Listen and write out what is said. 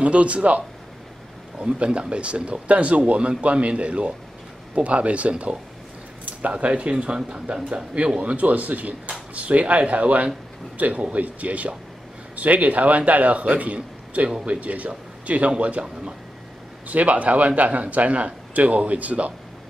我们都知道，我们本党被渗透，但是我们光明磊落，不怕被渗透，打开天窗坦荡荡，因为我们做的事情，谁爱台湾，最后会揭晓；谁给台湾带来和平，最后会揭晓。就像我讲的嘛，谁把台湾带上灾难，最后会知道。